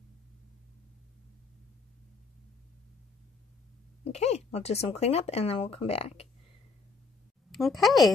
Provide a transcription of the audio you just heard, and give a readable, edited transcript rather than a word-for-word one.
Okay, I'll do some cleanup and then we'll come back. Okay,